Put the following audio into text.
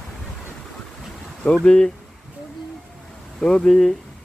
Toby. Toby.